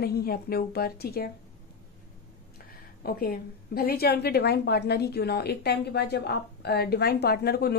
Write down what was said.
नहीं है अपने ऊपर, ठीक है। ओके, भले चाहे उनके डिवाइन पार्टनर ही क्यों ना हो, एक टाइम के बाद जब आप डिवाइन पार्टनर को